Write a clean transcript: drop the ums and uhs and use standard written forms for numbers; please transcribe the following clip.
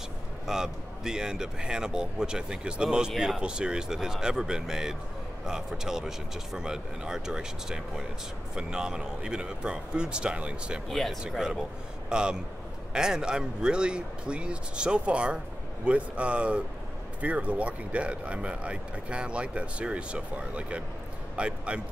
The end of Hannibal, which I think is the most beautiful series that has ever been made for television, just from an art direction standpoint. It's phenomenal. Even from a food styling standpoint, it's incredible. And I'm really pleased so far with Fear of the Walking Dead. I kind of like that series so far. Like I'm